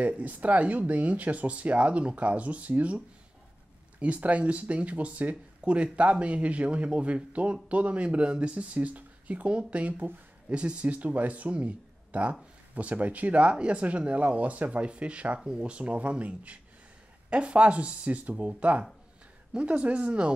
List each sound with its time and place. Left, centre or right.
0.0 s speech: right
4.0 s speech: right